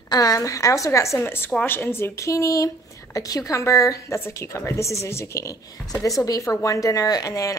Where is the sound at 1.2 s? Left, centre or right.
Left.